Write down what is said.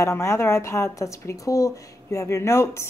On my other iPad, that's pretty cool. You have your notes.